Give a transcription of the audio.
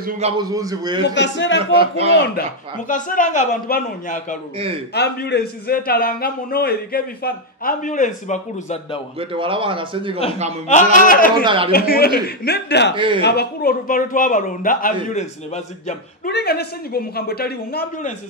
Zunga buzunzi bweti. Mu kaseera k'okulonda, mu kaseera ng'abantu banoonya akalulu, ambulensi zeetalanga muno eriko ebifaananyi. Ambulensi bakulu zaddawa? Gwe tewalabanga senyiga omukambwe mu kaseera k'okulonda yali mungi? Nedda. Abakulu oluva lwe twabalonda, ambulensi ne bazijjamu. Luli nga ne senyiga omukambwe taliwo, nga ambulensi.